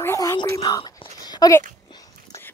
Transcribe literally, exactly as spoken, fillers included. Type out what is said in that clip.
Angry moment. Okay.